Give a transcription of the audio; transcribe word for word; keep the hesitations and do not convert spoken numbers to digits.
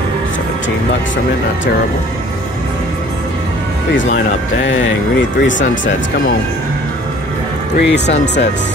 seventeen bucks from it, not terrible. Please line up. Dang, we need three sunsets. Come on. Three sunsets.